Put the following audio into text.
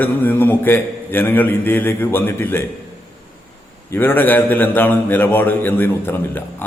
നിന്നുമൊക്കെ ജനങ്ങൾ ഇന്ത്യയിലേക്ക് വന്നിട്ടില്ലേ? ഇവരുടെ കാര്യത്തിൽ എന്താണ് നിലപാട് എന്നതിന് ഉത്തരമില്ല.